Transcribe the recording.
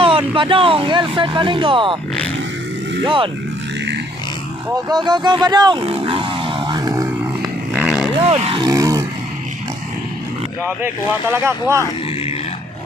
Badong, Elside Paningo. Yon. Go, go, go, go, Badong! Ayun. Grabe, kuha talaga, kuha.